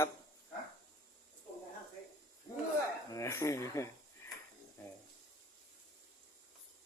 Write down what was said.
ครับ